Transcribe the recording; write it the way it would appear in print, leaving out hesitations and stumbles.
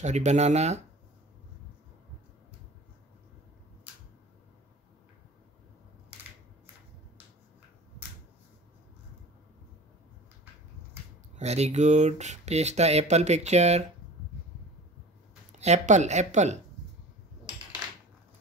Sorry, banana. Very good. Paste the apple picture. Apple, apple.